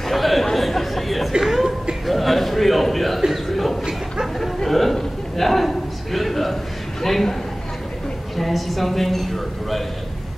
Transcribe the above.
Good, nice to see you. It's real, yeah, it's real. Huh? Yeah? It's good, huh? Can I ask you something? Sure, go right ahead.